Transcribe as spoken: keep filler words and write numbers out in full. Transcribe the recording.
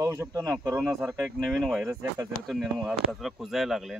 पाहू शकतो ना, कोरोनासारखा एक नवीन व्हायरस या कचऱ्यातून निर्माण, आज कचरा कुजायला लागलाय.